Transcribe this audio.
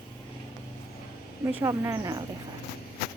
ไม่ชอบหน้าหนาวเลยค่ะ